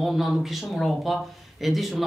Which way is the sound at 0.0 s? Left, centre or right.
Centre.